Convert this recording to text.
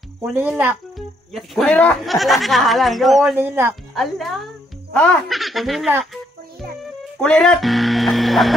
Kulila. Kulira. Kulila. Ala. Ha? Kulila. Kulirat.